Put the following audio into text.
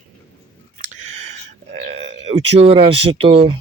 Вчора що то.